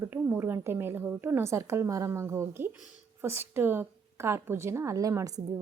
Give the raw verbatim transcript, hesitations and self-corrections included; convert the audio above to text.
ಬಿಟ್ಟು ಮೂರು ಗಂಟೆ ಮೇಲೆ ಹೊರಟು ನಾವು ಸರ್ಕಲ್ ಮಾರಮ್ಮಂಗೆ ಹೋಗಿ ಫಸ್ಟ್ ಕಾರ್ ಪೂಜೆನ ಅಲ್ಲೇ ಮಾಡಿಸಿದ್ವಿ.